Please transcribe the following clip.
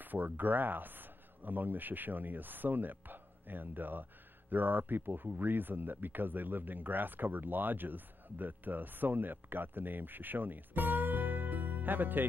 For grass among the Shoshone is sonip, and there are people who reason that because they lived in grass-covered lodges that sonip got the name Shoshone. Habitation.